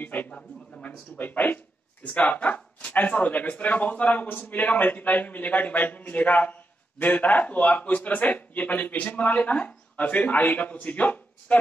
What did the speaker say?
5 बाहर, मतलब -2/5 इसका आपका आंसर हो जाएगा। इस तरह का बहुत सारा क्वेश्चन मिलेगा, मल्टीप्लाई में मिलेगा, डिवाइड में मिलेगा, दे देता है। तो आपको इस तरह से ये पहले इक्वेशन बना लेना है और फिर आगे का प्रोसीजर।